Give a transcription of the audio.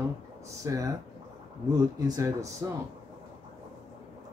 Sad mood inside the song.